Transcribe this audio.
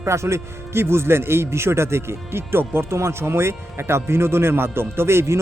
আসলে কি বুঝলেন এই বিষয়টা থেকে? টিকটক বর্তমান সময়ে একটা বিনোদনের মাধ্যম, তবে এই